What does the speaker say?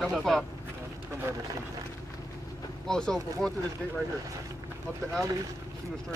55. From where we're stationed. Oh, so we're going through this gate right here. Up the alley, shoot straight.